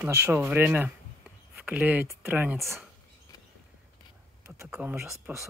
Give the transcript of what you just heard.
Нашел время вклеить транец по такому же способу.